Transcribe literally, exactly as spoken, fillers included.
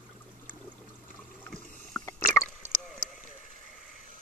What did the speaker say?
(no speech)